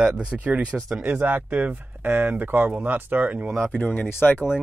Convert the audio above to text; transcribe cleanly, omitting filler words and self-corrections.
That the security system is active and the car will not start and you will not be doing any cycling.